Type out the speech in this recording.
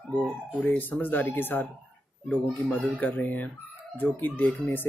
वो पूरे समझदारी के साथ लोगों की मदद कर रहे हैं, जो कि देखने से।